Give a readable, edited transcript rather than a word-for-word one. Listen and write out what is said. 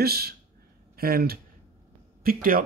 This and picked out.